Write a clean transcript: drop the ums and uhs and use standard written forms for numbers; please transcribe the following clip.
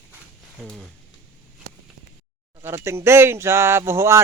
Nakarating din sa buhuan.